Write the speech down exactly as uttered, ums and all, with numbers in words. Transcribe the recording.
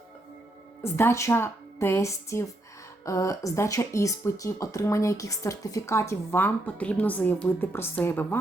Здача тестів, е, здача іспитів, отримання якихось сертифікатів, вам потрібно заявити про себе. Вам